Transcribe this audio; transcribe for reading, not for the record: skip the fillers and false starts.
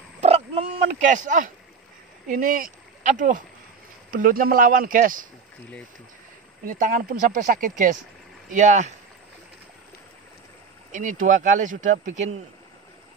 Prek nemen, guys. Ah. Ini aduh, belutnya melawan, guys. Gila itu. Ini tangan pun sampai sakit, guys. Ya. Ini dua kali sudah bikin.